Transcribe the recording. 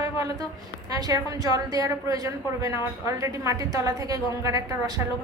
বলো তো, সেরকম জল দেওয়ারও প্রয়োজন পড়বে না, অলরেডি মাটির তলা থেকে গঙ্গার একটা রসালো।